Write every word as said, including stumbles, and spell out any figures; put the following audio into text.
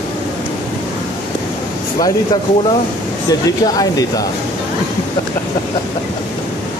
Zwei Liter Cola, der dicke ein Liter.